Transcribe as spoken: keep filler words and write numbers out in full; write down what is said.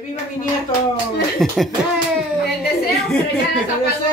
¡Viva mi nieto! El deseo, pero ya se apagó.